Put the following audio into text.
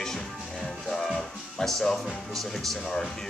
And myself and Mr. Hickson are here.